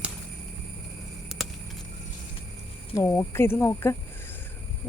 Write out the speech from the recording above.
നോക്ക്, ഇത് നോക്ക്.